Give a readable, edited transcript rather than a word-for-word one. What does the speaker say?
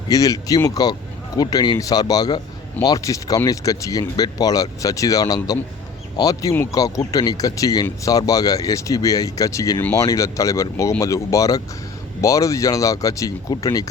இதில் திமுக கூட்டணியின் சார்பாக மார்க்சிஸ்ட் கம்யூனிஸ்ட் கட்சியின் வேட்பாளர் சச்சிதானந்தம், அதிமுக கூட்டணி கட்சியின் சார்பாக எஸ்டிபிஐ கட்சியின் மாநில தலைவர் முகமது முபாரக், பாரதிய ஜனதா கட்சியின் கூட்டணி.